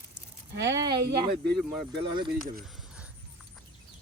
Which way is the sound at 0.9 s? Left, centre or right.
Centre.